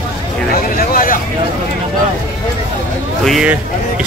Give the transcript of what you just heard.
ये देखिए, तो ये।